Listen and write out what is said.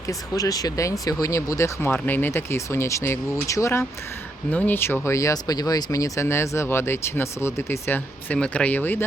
Схоже, що день сьогодні буде хмарний, не такий сонячний, як був учора. Ну нічого, я сподіваюся, мені це не завадить насолодитися цими краєвидами.